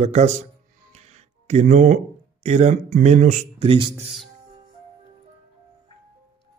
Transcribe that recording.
La casa, que no eran menos tristes.